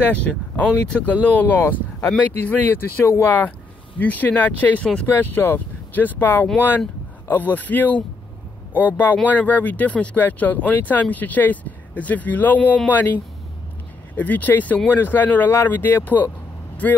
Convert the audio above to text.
Session. I only took a little loss. I make these videos to show why you should not chase on scratch offs. Just buy one of a few or buy one of every different scratch offs. Only time you should chase is if you low on money, if you're chasing winners, because I know the lottery did put 3